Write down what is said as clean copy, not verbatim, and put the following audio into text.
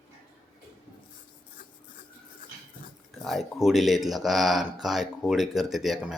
काय खोडीला येतला का, काय खोडे करते ते एकमेक.